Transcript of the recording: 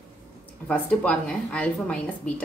First பாருங்க, alpha minus beta.